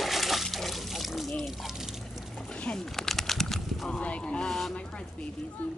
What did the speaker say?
Ugly name. Henry. I was like, my friend's baby's named.